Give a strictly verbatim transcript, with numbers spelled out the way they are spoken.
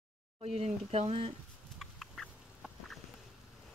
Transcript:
Oh, you didn't film it?